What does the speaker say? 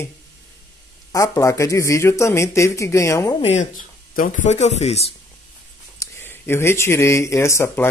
A placa de vídeo também teve que ganhar um aumento. Então o que foi que eu fiz? Eu retirei essa placa.